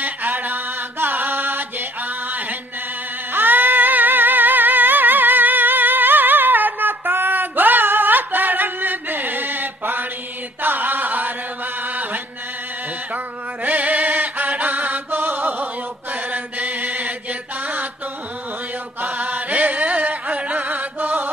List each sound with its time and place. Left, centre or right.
0.0 s mantra: right
3.3 s a sound: right
10.6 s chant: right
13.7 s chant: right
19.1 s music: right